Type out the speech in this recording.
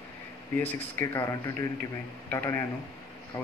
BS6 के कारण 2020 में टाटा नैनो का।